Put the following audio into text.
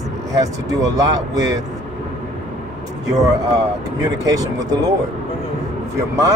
Has to do a lot with your communication with the Lord. Mm-hmm. If your mind